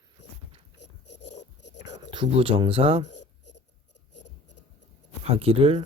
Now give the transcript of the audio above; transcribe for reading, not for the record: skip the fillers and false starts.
to부정사 하기를.